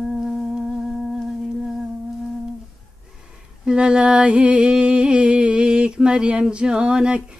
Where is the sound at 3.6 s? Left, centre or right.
Centre.